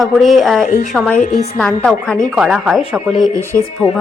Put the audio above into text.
সাগরে এই সময় এই স্নানটা ওখানেই করা হয়। সকলে এসে।